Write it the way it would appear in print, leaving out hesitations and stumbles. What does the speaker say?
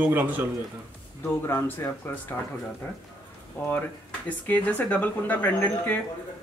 2 ग्राम से चालू हो जाता है। 2 ग्राम से आपका स्टार्ट हो जाता है। और इसके जैसे डबल कुंदा पेंडेंट के।